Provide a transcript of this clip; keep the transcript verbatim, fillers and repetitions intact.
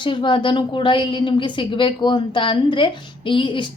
ಆಶೀರ್ವಾದನೂ ಕೂಡ ಇಲ್ಲಿ ನಿಮಗೆ ಸಿಗಬೇಕು ಅಂತ ಅಂದರೆ ಈ ಇಷ್ಟು.